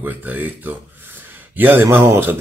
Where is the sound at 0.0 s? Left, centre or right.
Right.